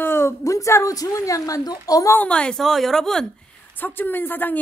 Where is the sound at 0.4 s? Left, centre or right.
Left.